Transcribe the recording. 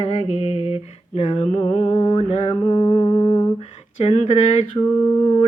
ನಮೋ ನಮೋ. Chandrachud.